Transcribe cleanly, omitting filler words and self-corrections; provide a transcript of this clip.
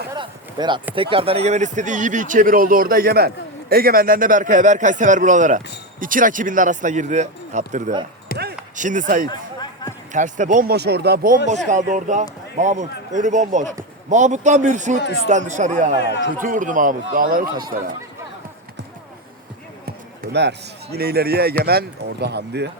Berat tekrardan Egemen istedi. İyi bir 2'ye 1 oldu orada Egemen. Egemen'den de Berkay'a. Berkay sever buralara. İki rakibinin arasına girdi. Kaptırdı. Şimdi Sait. Terste bomboş orada. Bomboş kaldı orada. Mahmut. Önü bomboş. Mahmut'tan bir şut. Üstten dışarıya. Kötü vurdu Mahmut. Dağları taşlara. Ömer. Yine ileriye Egemen. Orada Hamdi.